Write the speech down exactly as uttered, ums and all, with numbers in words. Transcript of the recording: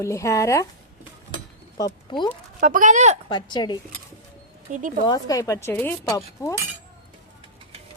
పులిహార, పప్పు. పప్పు కాదు. పచ్చడి. ఇది. దోసకాయ పచ్చడి, పప్పు.